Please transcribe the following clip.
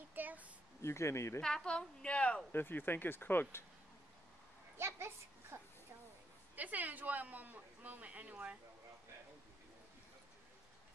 Eat this? You can eat it. Papo, no. If you think it's cooked. Yep, it's cooked already. This is an enjoyable moment anyway.